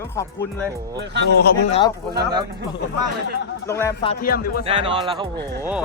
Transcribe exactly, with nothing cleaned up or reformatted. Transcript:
ต้องขอบคุณเลย โอ้ขอบคุณครับขอบคุณครับ ขอบคุณมากเลย โรงแรมฟาเทียมหรือว่า แน่นอนแล้วครับโอ้โห